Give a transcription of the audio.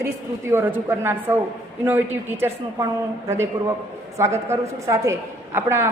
30 કૃતિઓ રજૂ કરનાર સૌ ઇનોવેટિવ ટીચર્સનું પણ હું હૃદયપૂર્વક સ્વાગત કરું છું. સાથે આપણા